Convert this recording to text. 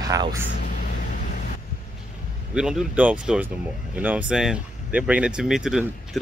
House. We don't do the dog stores no more. You know what I'm saying? They're bringing it to me to the